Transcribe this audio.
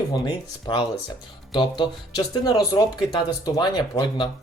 Вони справилися. Тобто частина розробки та тестування пройдена.